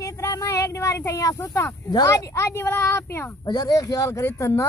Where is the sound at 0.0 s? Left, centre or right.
Left.